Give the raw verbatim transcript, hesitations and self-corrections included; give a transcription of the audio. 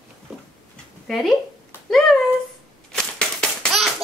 Ready? Lewis!